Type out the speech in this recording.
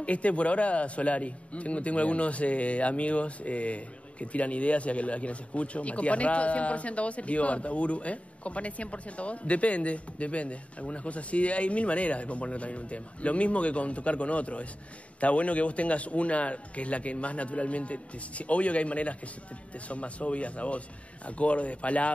Este por ahora, Solari. Tengo algunos amigos que tiran ideas y a quienes escucho. ¿Y componés 100% vos el Diego Bartaburu, ¿eh? ¿Componés 100% vos? Depende, depende. Algunas cosas sí. Hay mil maneras de componer también un tema. Lo mismo que con tocar con otro. Está bueno que vos tengas una que es la que más naturalmente... Obvio que hay maneras que te son más obvias a vos. Acordes, palabras.